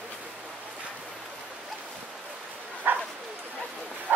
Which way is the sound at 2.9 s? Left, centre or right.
Right.